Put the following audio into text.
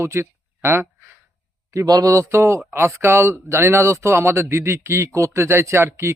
উচিত। হ্যাঁ, কি বলবো দোস্ত, আজকাল জানি না দোস্ত আমাদের দিদি কি করতে চাইছে আর কি।